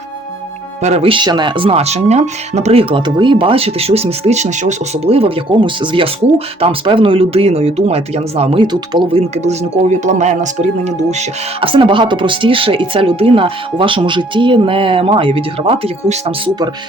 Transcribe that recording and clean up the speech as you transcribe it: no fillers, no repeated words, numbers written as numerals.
Перевищене значення. Наприклад, ви бачите щось містичне, щось особливе в якомусь зв'язку там з певною людиною, і думаєте, я не знаю, ми тут половинки, близнюкові племена, споріднені душі. А все набагато простіше, і ця людина у вашому житті не має відігравати якусь там супер.